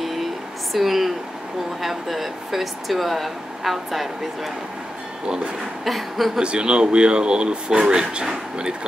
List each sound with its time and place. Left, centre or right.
0.0 s a sound: centre
0.7 s speech: centre
5.9 s speech: centre
6.4 s speech: right